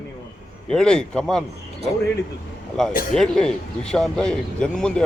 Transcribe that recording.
ಹೇಳಿ, ಕಮಾನ್. ಅವ್ರು ಹೇಳಿದ್ದು. ಅಲ್ಲ, ಹೇಳಿ. ವಿಷ ಅಂದರೆ ಜನ ಮುಂದೆ.